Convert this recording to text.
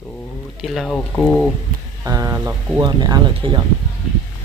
Tí lâu cô lọ cua mẹ ăn là thế giờ.